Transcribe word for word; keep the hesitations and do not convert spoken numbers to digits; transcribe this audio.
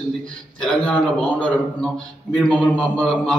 తెలంగాణలో బాగుండారు అనుకున్నాం. మీరు మమ్మల్ని మా- మా- మా.